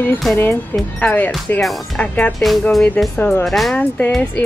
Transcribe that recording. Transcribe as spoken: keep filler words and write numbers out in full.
Diferente. A ver, sigamos. Acá tengo mis desodorantes y